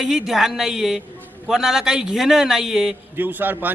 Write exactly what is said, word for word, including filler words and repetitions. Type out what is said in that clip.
ध्यान नाहीये, कोणाला काही घेणं नाहीये. दिवसाआड पाणी.